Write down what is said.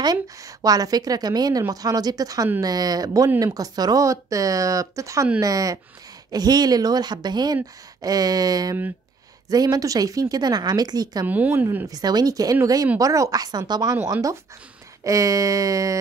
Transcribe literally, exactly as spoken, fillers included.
وعلى فكرة كمان المطحنه دي بتطحن بن، مكسرات، بتطحن هيل اللي هو الحبهان. زي ما أنتم شايفين كده نعمت لي كمون في ثواني كأنه جاي من بره، وأحسن طبعا وانضف.